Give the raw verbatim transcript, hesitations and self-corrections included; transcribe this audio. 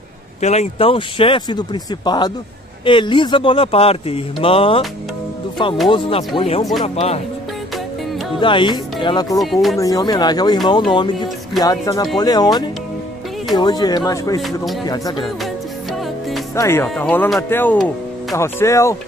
Pela então chefe do Principado, Elisa Bonaparte, irmã do famoso Napoleão Bonaparte. E daí ela colocou em homenagem ao irmão o nome de Piazza Napoleone, que hoje é mais conhecida como Piazza Grande. Tá aí, ó, tá rolando até o carrossel.